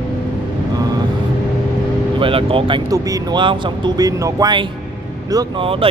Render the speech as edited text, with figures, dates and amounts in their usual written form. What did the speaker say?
Như vậy là có cánh tua bin đúng không? Xong tua bin nó quay, nước nó đẩy.